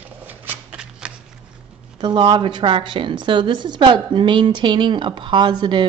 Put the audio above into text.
The law of attraction. So this is about maintaining a positive